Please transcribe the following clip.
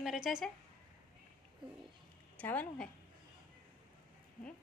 રજા છે? જવાનું હે?